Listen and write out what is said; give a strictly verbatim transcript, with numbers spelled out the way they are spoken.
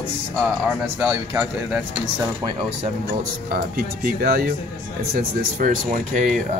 Uh, R M S value, we calculated that to be seven point oh seven volts uh, peak to peak value. And since this first one K uh,